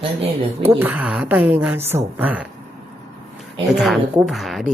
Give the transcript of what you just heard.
แล้วเนี่ยเหรอผู้ กุหญิง ผาไปงานศพอ่ะ ไปถามกุผาดิ